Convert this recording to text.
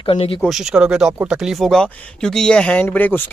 करने की कोशिश करोगे तो आपको तकलीफ होगा, क्योंकि ये हैंड ब्रेक उसके।